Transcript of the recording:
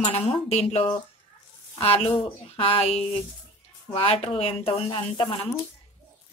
మనము దీంట్లో ఆలు ఈ వాటర్ ఎంత ఉందో అంత మనము.